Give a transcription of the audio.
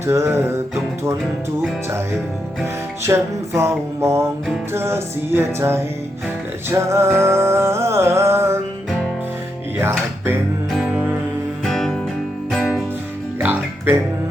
เธอต้องทนทุกข์ใจ ฉันเฝ้ามองดูเธอเสียใจ และฉัน อยากเป็น อยากเป็น